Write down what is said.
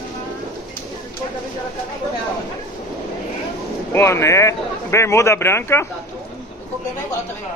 Boné, bermuda branca.